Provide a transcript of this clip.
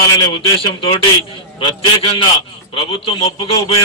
ఉద్దేశంతో ప్రత్యేకంగా ప్రభుత్వం ఒప్పుకోకపోయినా.